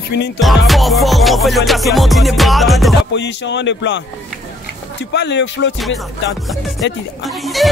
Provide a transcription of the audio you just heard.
Fini ton Fort, fort, on fait le classement, tu n'es pas dedans. La position de plan. Tu parles le flow, tu veux.